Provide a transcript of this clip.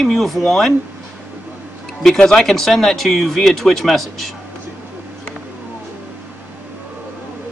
You've won, because I can send that to you via Twitch message.